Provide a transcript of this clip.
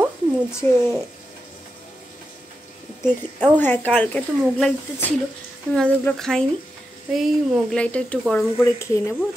মুছে দেখি। ও হ্যাঁ, কালকে তো মোগলাইটা ছিল, আমি অতগুলো খাইনি, ওই মোগলাইটা একটু গরম করে খেয়ে নেবো।